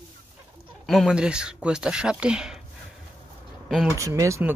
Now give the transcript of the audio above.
Mă mândresc cu ăsta 7. Mă mulțumesc, nu.